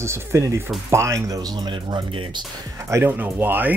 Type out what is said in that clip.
This affinity for buying those limited run games. I don't know why.